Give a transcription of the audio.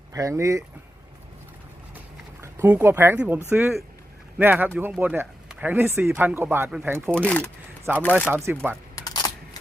แผงนี้ ถูกกว่าแผงที่ผมซื้อ เนี่ยครับอยู่ข้างบนเนี่ยแผงนี้4,000 กว่าบาทเป็นแผงโพลี330 วัตต์